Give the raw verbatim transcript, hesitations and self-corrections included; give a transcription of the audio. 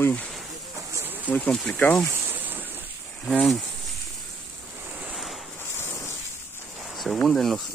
Muy, muy complicado. Vean, se hunden los,